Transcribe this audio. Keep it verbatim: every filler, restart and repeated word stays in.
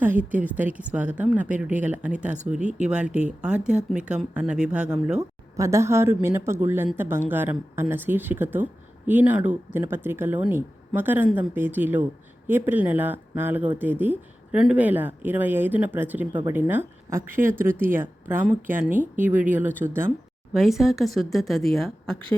సాహిత్య విస్తరికి స్వాగతం. నా పేరు డేగల అనితా సూరి. ఇవాల్టి ఆధ్యాత్మికం అన్న విభాగంలో పదహారు మినపగుళ్ళంత బంగారం అన్న శీర్షికతో ఈనాడు దినపత్రికలోని మకరందం పేజీలో ఏప్రిల్ నెల నాలుగవ తేదీ రెండు వేల ఇరవై ఐదున ప్రచురింపబడిన అక్షయ తృతీయ ప్రాముఖ్యాన్ని ఈ వీడియోలో చూద్దాం. వైశాఖ శుద్ధ తదియ అక్షయ.